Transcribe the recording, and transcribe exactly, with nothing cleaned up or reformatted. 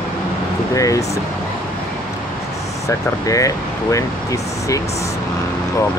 Today is Saturday, twenty-six August.